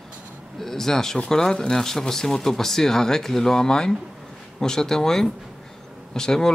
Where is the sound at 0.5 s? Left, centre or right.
Centre.